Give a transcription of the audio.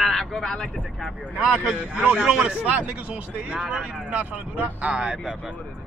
Nah, I'm going back. I like the DiCaprio. Nah, cause you don't want to slap niggas on stage, bro. You're not trying to do that. All right, bet.